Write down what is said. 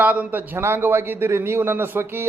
ಆದಂಥ ಜನಾಂಗವಾಗಿದ್ದೀರಿ, ನೀವು ನನ್ನ ಸ್ವಕೀಯ.